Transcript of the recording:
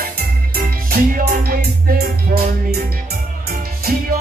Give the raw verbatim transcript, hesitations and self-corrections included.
She always there for me. She.